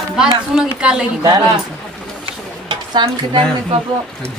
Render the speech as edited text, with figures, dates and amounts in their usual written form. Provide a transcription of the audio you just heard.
बात सुनो कि का लगी शाम के टाइम में कबो।